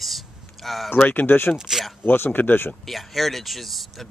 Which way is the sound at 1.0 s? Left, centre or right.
Left.